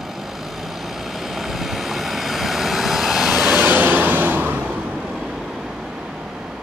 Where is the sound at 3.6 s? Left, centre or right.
Right.